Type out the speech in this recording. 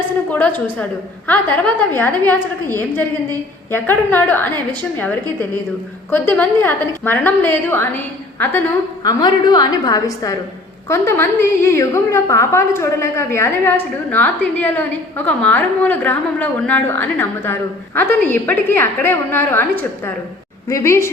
దశను కూడా చూశాడు. ఆ తర్వాత వేదవ్యాసుడికి ఏం జరిగింది, ఎక్కడున్నాడు అనే విషయం ఎవరికీ తెలియదు. కొద్దిమంది అతనికి మరణం లేదు అని, అతను అమరుడు అని భావిస్తారు. కొంతమంది ఈ యుగంలో పాపాలు చూడలేక వేదవ్యాసుడు నార్త్ ఇండియాలోని ఒక మారుమూల గ్రామంలో ఉన్నాడు అని నమ్ముతారు. అతను ఇప్పటికీ అక్కడే ఉన్నారు అని చెప్తారు. విభీషణుడు.